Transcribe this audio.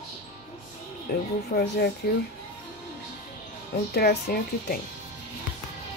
Eu vou fazer aqui o tracinho que tem.